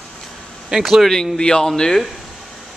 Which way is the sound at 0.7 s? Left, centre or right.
Centre.